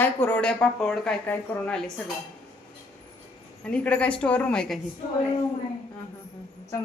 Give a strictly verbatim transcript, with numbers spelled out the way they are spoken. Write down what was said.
काय कुरवड्या, पापड, काय काय करून आले सगळं. आणि इकडे काय स्टोअर रूम आहे का ही? हा, हा, हा. चांगलं.